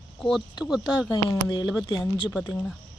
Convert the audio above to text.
கொத்து கொத்தாக இருக்காங்க இந்த 75 பார்த்தீங்கன்னா.